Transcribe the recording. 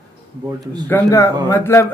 Ganga मतलब।